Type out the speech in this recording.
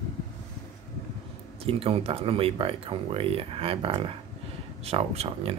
9 cộng 8 là 17 cộng với 23 là 6, 6 nhân.